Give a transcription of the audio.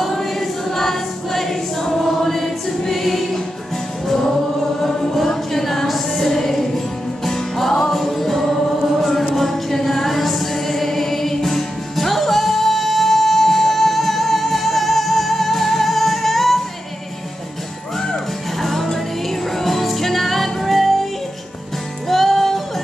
Is the last place I wanted to be. Lord, what can I say? Oh Lord, what can I say? Oh Lord, how many rules can I break? Whoa.